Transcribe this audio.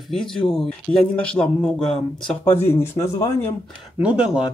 Видео. Я не нашла много совпадений с названием, но да ладно.